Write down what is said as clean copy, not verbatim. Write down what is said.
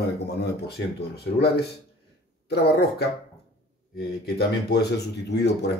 99,9% de los celulares. Trabarrosca, que también puede ser sustituido por